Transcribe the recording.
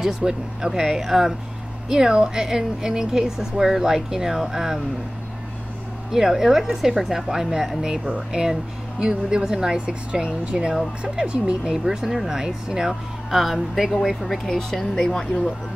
Just wouldn't. Okay. You know, and in cases where, like, you know, like I say, for example, I met a neighbor and there was a nice exchange, you know. Sometimes you meet neighbors and they're nice, you know. They go away for vacation. They want you to